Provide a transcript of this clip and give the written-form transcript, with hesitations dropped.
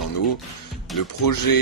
En eau. Le projet